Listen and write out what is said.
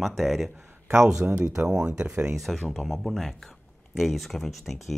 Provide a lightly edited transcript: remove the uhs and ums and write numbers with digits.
Matéria, causando então a interferência junto a uma boneca. E é isso que a gente tem que